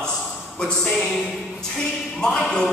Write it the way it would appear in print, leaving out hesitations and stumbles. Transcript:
But saying, take my yoke.